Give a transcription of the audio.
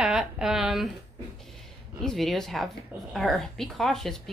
These videos be cautious.